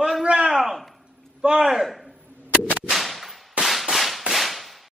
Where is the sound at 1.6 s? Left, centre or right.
Centre.